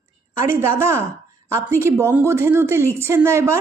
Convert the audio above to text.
আরে দাদা, আপনি কি বঙ্গধেনুতে লিখছেন না এবার?